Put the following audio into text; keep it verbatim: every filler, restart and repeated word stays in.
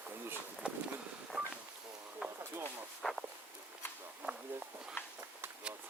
Артема. Да.